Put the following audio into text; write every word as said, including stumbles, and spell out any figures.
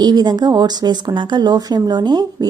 ఈ విధంగా ఓట్స్ వేసుకున్నాక లో ఫ్లేమ్లోనే.